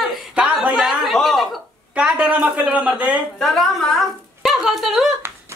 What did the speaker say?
का भैया? हो। का डरामा कइले बड़ा मर्दे? डरामा। क्या कहत?